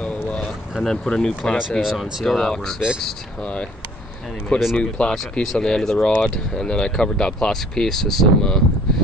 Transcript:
And then put a new plastic piece on, see how that works. Fixed. I put a new plastic piece on the end of the rod, and then I covered that plastic piece with some